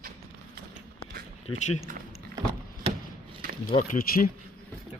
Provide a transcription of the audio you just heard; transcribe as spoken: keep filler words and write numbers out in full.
Ключі. Два ключі.